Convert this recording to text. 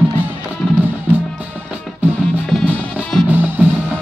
(no speech)